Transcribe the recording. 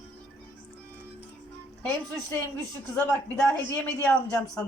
Hem suçlu hem güçlü kıza bak. Bir daha hediye mediye almayacağım sana.